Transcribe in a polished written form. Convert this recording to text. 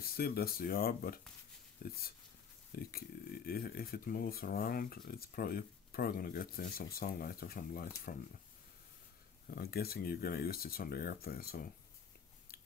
It still does the job, but if it moves around, it's probably gonna get in some sunlight or some light from. I'm guessing you're gonna use this on the airplane, so.